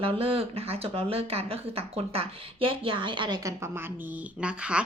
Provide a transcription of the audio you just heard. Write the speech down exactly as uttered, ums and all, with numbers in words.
แล้วเลิกนะคะ จบแล้วเลิกกันก็คือต่างคนต่างแยกย้ายอะไรกันประมาณนี้นะคะ